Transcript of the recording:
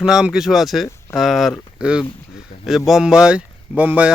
নাম কিছু আছে। আর এই যে বোম্বাই, বোম্বাই।